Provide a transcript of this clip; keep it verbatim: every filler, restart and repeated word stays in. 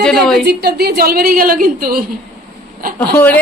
জিপটা দিয়ে জল বেরিয়ে গেল কিন্তু। ওরে।